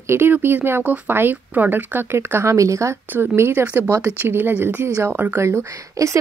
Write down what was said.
80 rupees में आपको 5 product का किट कहाँ मिलेगा? तो मेरी तरफ से बहुत अच्छी डील है, जल्दी से जाओ और कर लो। इससे।